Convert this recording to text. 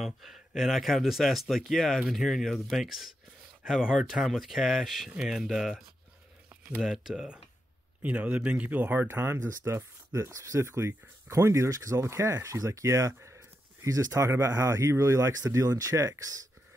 And I kind of just asked, like, yeah, I've been hearing, the banks have a hard time with cash, and that, you know, they've been giving people hard times and stuff, that specifically coin dealers, because all the cash. He's like, yeah. He's just talking about how he really likes to deal in checks.